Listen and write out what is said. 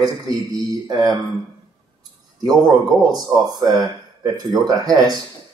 Basically, the overall goals of that Toyota has.